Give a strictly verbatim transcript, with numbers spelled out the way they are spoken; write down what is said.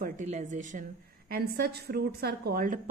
Fertilization, and such fruits are called.